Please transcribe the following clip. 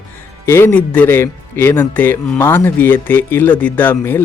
ಏನಿದ್ದರೆ ಏನಂತೆ, ಮಾನವೀಯತೆ ಇಲ್ಲದಿದ್ದ ಮೇಲೆ.